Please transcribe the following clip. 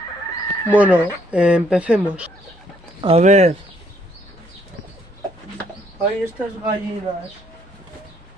Bueno, empecemos. A ver. Hay estas gallinas.